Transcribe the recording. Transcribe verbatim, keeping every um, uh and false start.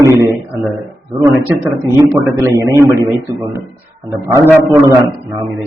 அந்த துருவ நட்சத்திரத்தின் ஈர்ப்போட்டத்தில் இணையும்படி வைத்துக்கொண்டு அந்த பாதுகாப்போடு தான் நாம் இதை.